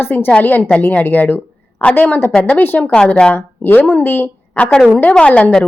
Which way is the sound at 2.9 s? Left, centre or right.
Centre.